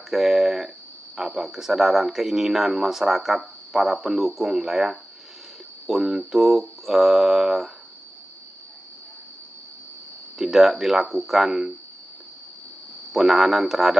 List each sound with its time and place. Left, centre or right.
0.1 s a sound: centre
1.1 s speech: centre
10.3 s speech: centre
13.1 s speech: centre